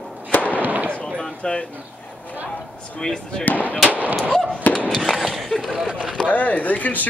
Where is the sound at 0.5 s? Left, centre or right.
Right.